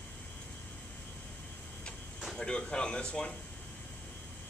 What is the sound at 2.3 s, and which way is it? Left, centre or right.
Speech, centre.